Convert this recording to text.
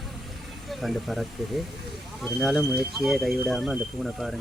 கண்டு பறக்குது. இருந்தாலும் முயற்சியை கைவிடாமல் அந்த பூனை பாருங்கள்.